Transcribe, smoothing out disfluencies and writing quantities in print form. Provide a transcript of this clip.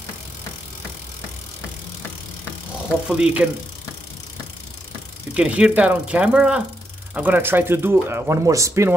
Hopefully you can hear that on camera. I'm gonna try to do one more spin.